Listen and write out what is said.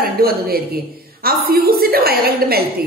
Current വന്നു വിചാരിക്കും, ആ ഫ്യൂസിന്റെ വയർ അങ്ങോട്ട് മെൽറ്റ് ചെയ്യും.